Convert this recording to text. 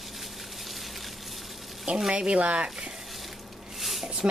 And maybe like, it's